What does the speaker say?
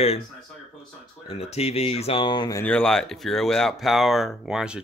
And the TV's on, and you're like, if you're without power, why is your